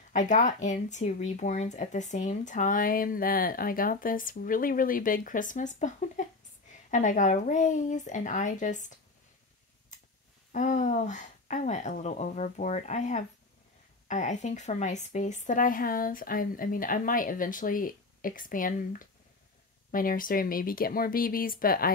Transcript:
I got into Reborns at the same time that I got this really, really big Christmas bonus, and I got a raise, and I just, oh, I went a little overboard. I think for my space that I have, I mean, I might eventually expand my nursery and maybe get more babies, but